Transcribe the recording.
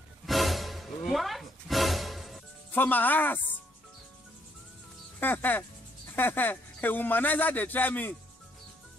What? For my house. A womanizer dey try me.